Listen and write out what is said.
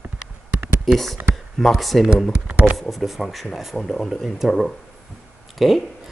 is maximum of the function f on the interval. Okay?